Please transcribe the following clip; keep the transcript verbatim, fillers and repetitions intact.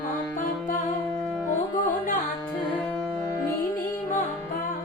মা পা পা ও গো নাথ নি নি মা পা।